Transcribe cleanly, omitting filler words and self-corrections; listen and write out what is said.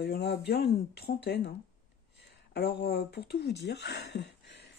Il y en a bien une trentaine, hein. Alors, pour tout vous dire,